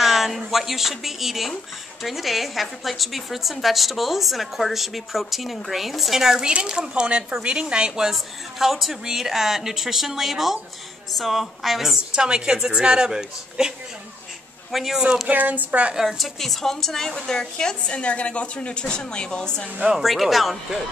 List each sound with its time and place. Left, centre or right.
0.0 s a sound: centre
0.5 s a woman's voice: centre
8.1 s a woman's voice: centre
12.1 s a woman's voice: centre
15.2 s a woman's voice: right
15.9 s a woman's voice: centre
19.9 s a woman's voice: centre